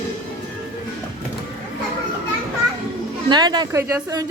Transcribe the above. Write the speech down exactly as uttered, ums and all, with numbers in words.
Nereden kayacağız? Önce